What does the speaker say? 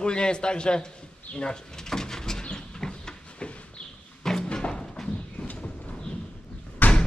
Ogólnie jest tak, że inaczej.